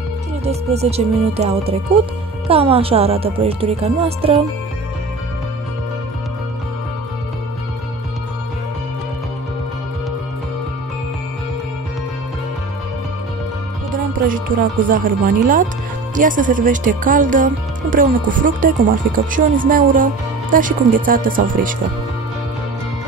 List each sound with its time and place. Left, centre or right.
0.5 s speech: centre
14.2 s speech: right